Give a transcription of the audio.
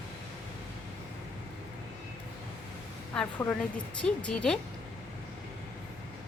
আর ফোড়নে দিচ্ছি জিরে।